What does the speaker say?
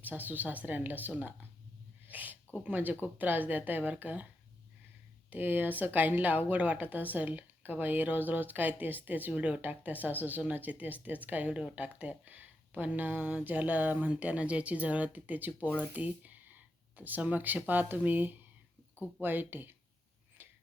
सासू सासऱ्यांना सुना खूप म्हणजे खूप त्रास देत आहे बरं का. ते असं काहींना अवघड वाटत असेल का बाई रोज रोज काय तेच तेच व्हिडिओ टाकत्या, सासू सुनाचे तेच तेच काय व्हिडिओ टाकत्या. पण ज्याला म्हणत्या ना, ज्याची जळती त्याची पोळती, समक्ष पहा तुम्ही, खूप वाईट आहे.